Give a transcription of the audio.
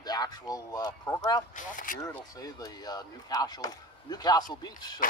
The actual program. Here it'll say the Newcastle Beach.